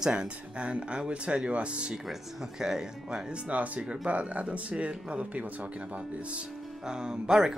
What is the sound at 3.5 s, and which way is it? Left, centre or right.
Speech, right.